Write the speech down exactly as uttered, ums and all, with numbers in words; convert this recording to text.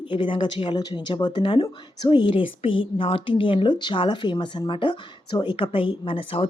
ఏ విధంగా చేయాలో చూపించబోతున్నాను. సో ఈ రెసిపీ నార్త్ ఇండియన్లో చాలా ఫేమస్ అనమాట. సో ఇకపై మన సౌత్.